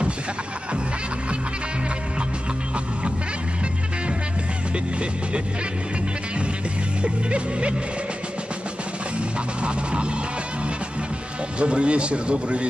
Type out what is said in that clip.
Добрый вечер, добрый вечер.